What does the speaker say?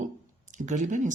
Gariban.